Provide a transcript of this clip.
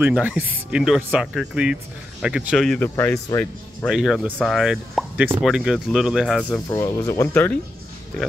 Really nice indoor soccer cleats. I could show you the price right here on the side. Dick's Sporting Goods literally has them for, what was it, 130? I think I